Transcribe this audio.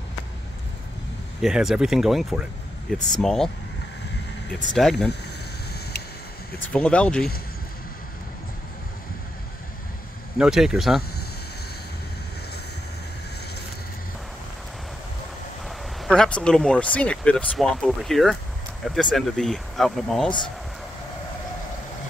It has everything going for it. It's small, it's stagnant, it's full of algae. No takers, huh? Perhaps a little more scenic bit of swamp over here at this end of the outlet malls.